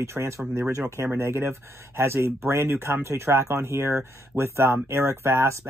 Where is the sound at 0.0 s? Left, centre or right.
Right.